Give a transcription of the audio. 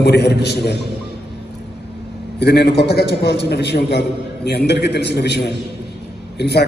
హరికృష్ణ గారు. ఇది నేను కొత్తగా చెప్పాల్సిన విషయం కాదు, మీ అందరికీ తెలిసిన విషయమే. ఇన్ఫాక్ట్.